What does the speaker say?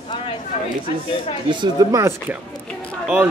And this is the Mas camp. All